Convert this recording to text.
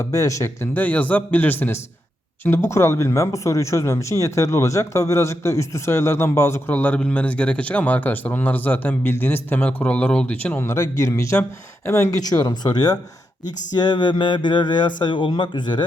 B şeklinde yazabilirsiniz. Şimdi bu kuralı bilmem bu soruyu çözmem için yeterli olacak. Tabi birazcık da üslü sayılardan bazı kuralları bilmeniz gerekecek ama arkadaşlar onlar zaten bildiğiniz temel kurallar olduğu için onlara girmeyeceğim. Hemen geçiyorum soruya. X, Y ve M birer reel sayı olmak üzere.